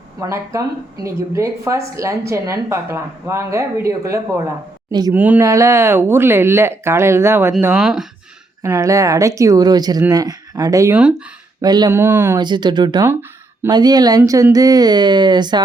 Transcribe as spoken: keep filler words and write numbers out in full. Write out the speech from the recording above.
வணக்கம். இன்றைக்கி breakfast, lunch என்னன்னு பார்க்கலாம். வாங்க, வீடியோக்குள்ளே போகலாம். இன்றைக்கி மூணு நாளாக ஊரில் இல்லை, காலையில் தான் வந்தோம். அதனால் அடைக்கி ஊற வச்சுருந்தேன். அடையும் வெல்லமும் வச்சு தொட்டுவிட்டோம். மதியம் லஞ்ச் வந்து சா.